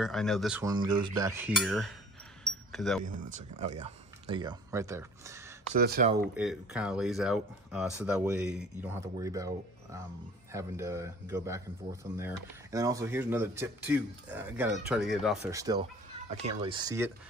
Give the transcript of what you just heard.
I know this one goes back here because that, one second. Oh yeah, there you go, right there. So that's how it kind of lays out. So that way you don't have to worry about having to go back and forth on there. And then also here's another tip too. I gotta try to get it off there still. I can't really see it.